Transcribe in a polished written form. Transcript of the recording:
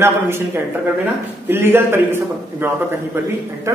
Permission के enter कर देना, इलीगल तरीके से वहां पर कहीं पर भी एंटर।